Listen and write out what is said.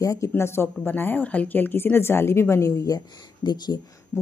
हैं कितना सॉफ्ट बना है और हल्की हल्की सी ना जाली भी बनी हुई है। देखिए।